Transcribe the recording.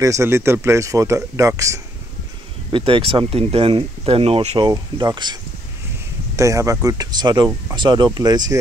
There's a little place for the ducks. We take something 10 or so ducks. They have a good shadow place here.